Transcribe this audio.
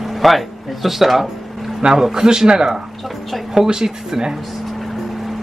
はい。そしたら、なるほど、崩しながらほぐしつつね。